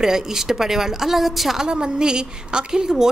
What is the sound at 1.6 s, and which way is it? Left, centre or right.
A woman's voice, centre.